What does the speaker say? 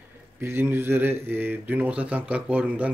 Bildiğiniz üzere dün orta tank akvaryumdan